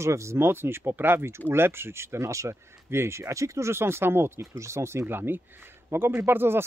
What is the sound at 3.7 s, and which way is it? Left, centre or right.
Speech, right.